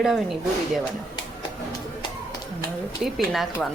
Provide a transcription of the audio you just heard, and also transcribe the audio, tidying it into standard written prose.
હોય ને ઈ બૂરી દેવાના અને હવે ટીપી નાખવાનું.